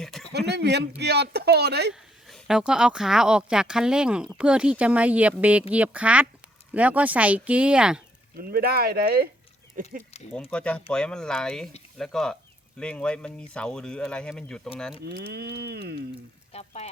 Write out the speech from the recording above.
มันไม่เหมือนเกียร์ออโต้เลย เราก็เอาขาออกจากคันเร่ง เพื่อที่จะมาเหยียบเบรกเหยียบคลัตช์แล้วก็ใส่เกียร์ มันไม่ได้เลย ผมก็จะปล่อยให้มันไหล แล้วก็เร่งไว้มันมีเสาหรืออะไรให้มันหยุดตรงนั้น อืม กลับไป